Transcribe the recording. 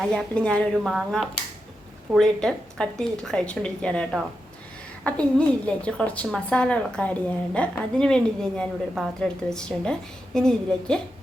ആ ഗ്യാപ്പിൽ ഞാനൊരു മാങ്ങ പുളിയിട്ട് കട്ട് ചെയ്തിട്ട് കഴിച്ചുകൊണ്ടിരിക്കുകയാണ് കേട്ടോ. അപ്പോൾ ഇനി ഇതിലേക്ക് കുറച്ച് മസാലകളൊക്കെ ആഡ് ചെയ്യാനുണ്ട്. അതിന് വേണ്ടി ഞാനിവിടെ ഒരു പാത്രം എടുത്ത് വെച്ചിട്ടുണ്ട്. ഇനി ഇതിലേക്ക്